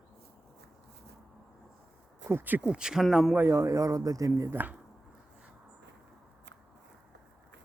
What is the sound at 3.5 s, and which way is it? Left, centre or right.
Speech, right.